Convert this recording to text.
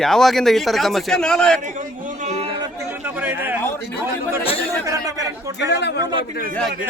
ಯಾವಾಗಿಂದ ಈ ಥರ ಸಮಸ್ಯೆ? ನಾಲಾಯಕು.